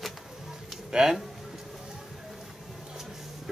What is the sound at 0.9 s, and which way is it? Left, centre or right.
Speech, centre.